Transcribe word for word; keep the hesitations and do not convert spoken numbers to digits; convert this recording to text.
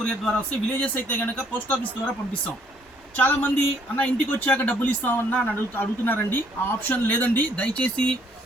Courier ద్వారా వస్తే, villages అయితే కనుక పోస్ట్ ఆఫీస్ ద్వారా పంపిస్తాం. చాలా మంది అన్న, ఇంటికి వచ్చాక డబ్బులు ఇస్తామన్నా అని అడుగు అడుగుతున్నారండి. ఆ ఆప్షన్ లేదండి. దయచేసి.